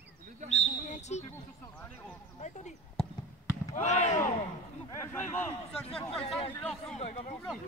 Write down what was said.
Allez, Tony.